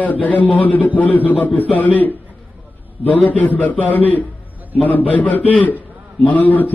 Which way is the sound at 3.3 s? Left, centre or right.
Left.